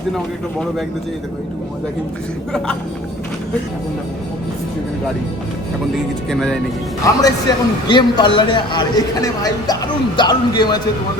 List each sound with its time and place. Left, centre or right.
6.3 s speech: centre
7.0 s a man's voice: centre